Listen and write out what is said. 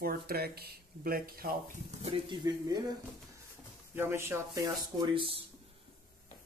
Fortrek Black Hawk preta e vermelha. Geralmente já tem as cores.